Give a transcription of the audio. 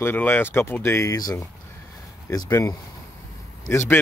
The last couple of days, and it's been